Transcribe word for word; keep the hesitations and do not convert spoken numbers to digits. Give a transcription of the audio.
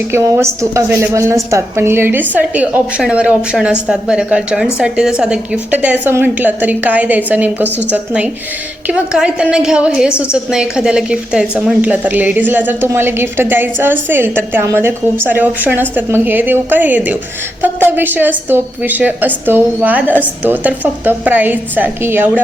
किंवा वस्तू अवेलेबल नसतात, पण लेडीजसाठी ऑप्शनवर ऑप्शन असतात बरं का. जेंट्ससाठी जर साधं गिफ्ट द्यायचं म्हटलं तरी काय द्यायचं नेमकं सुचत नाही किंवा काय त्यांना घ्यावं हे सुचत नाही. एखाद्याला गिफ्ट द्यायचं म्हटलं तर, लेडीजला जर तुम्हाला गिफ्ट द्यायचं असेल तर त्यामध्ये खूप सारे ऑप्शन असतात. मग हे देऊ का हे देऊ? फक्त विषय असतो विषय असतो वाद असतो तर फक्त प्राईजचा की एवढ्या.